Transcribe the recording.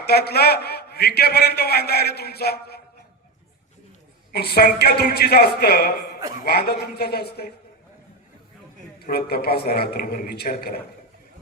हातातलं विकेपर्यंत वांदा आहे रे तुमचा. मग संख्या तुमची जास्त, वांदा तुमचा जास्त आहे. थोडं तपासा, रात्रभर विचार करा.